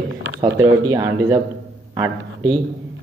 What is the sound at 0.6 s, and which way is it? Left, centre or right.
A man's voice, centre.